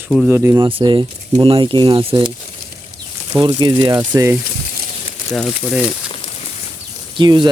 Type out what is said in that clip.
সূর্য ডিম আছে, বোনাই কিং আছে, 4 কেজি আছে, তারপরে কিউজ।